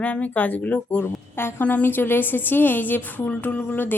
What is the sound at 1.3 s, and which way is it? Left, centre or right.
A woman's voice, left.